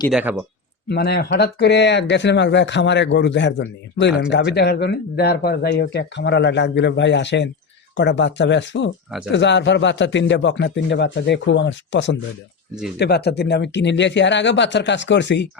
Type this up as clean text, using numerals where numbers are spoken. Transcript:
কি দেখাবো? মানে হঠাৎ করে গেছিলাম এক জায়গায় খামারে গরু দেখার জন্য, বুঝলেন, গাভী দেখার জন্য। দেখার পর যাই হোক এক খামারওয়ালা ডাক দিল, ভাই আসেন কটা বাচ্চা বেচবো। তো যাওয়ার পর বাচ্চা তিনটে, বকনা তিনটে বাচ্চা দিয়ে খুব আমার পছন্দ হলো। তো বাচ্চা তিনটে আমি কিনে নিয়েছি। আর আগে বাচ্চার কাজ করছি।